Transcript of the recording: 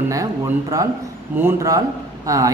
ஒன்றால் மூன்றால்.